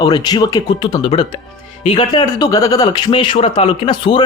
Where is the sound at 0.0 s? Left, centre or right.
Centre.